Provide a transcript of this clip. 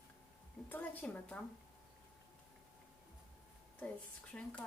No to lecimy tam. To jest skrzynka.